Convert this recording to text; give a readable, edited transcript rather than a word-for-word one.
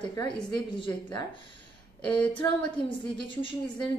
Tekrar izleyebilecekler. Travma temizliği, geçmişin izlerini